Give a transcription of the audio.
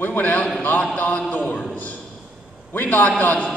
We went out and knocked on doors. We knocked on